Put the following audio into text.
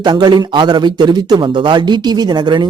தங்களின் ஆதரவை தெரிவித்து வந்ததால் டிடிவி தினகரனின்.